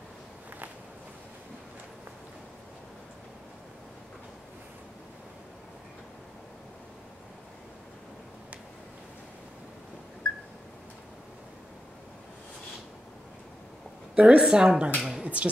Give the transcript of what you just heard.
There is sound, by the way. It's just